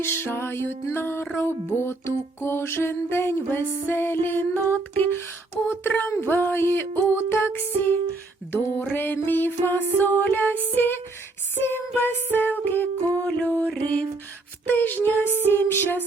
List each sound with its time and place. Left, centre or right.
0.0 s music: left
13.2 s music: centre
14.7 s music: left